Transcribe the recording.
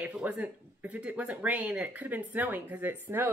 If it wasn't rain, it could have been snowing because it snowed.